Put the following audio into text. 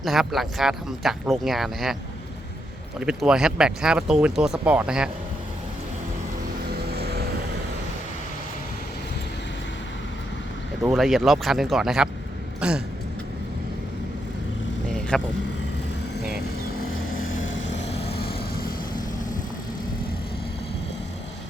นะครับ หลังคาทำจากโรงงานนะฮะ ตัวนี้เป็นตัวแฮชแบ็ก5ประตูเป็นตัวสปอร์ตนะฮะ เดี๋ยวดูรายละเอียดรอบคันกันก่อนนะครับ นี่ครับผม นี่